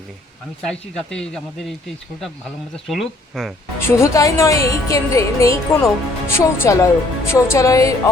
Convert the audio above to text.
আমি চাইছি যাতে আমাদের এই স্কুলটা ভালো মতো চলুক। হ্যাঁ। শুধু তাই নয়, এই কেন্দ্রে নেই কোনো শৌচালয়ও। শৌচালয়ের।